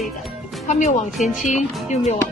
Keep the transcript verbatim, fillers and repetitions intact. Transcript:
的，它没有往前倾，又没有往。